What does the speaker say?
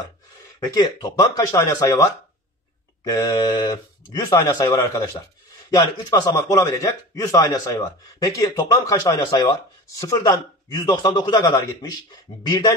Peki toplam kaç tane sayı var? 100 tane sayı var arkadaşlar. Yani 3 basamaklı olabilecek 100 tane sayı var. Peki toplam kaç tane sayı var? 0'dan 199'a kadar gitmiş. 1'den